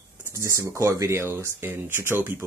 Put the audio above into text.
Just to record videos and troll people.